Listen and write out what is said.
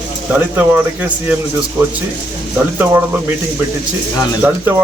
దళిత వాడకే సీఎంని తీసుకొచ్చి దళిత వాడలో మీటింగ్ పెట్టించి దళిత.